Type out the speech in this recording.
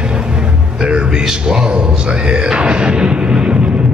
There be squalls ahead.